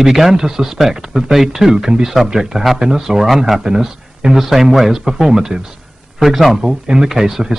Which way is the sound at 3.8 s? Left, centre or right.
Centre.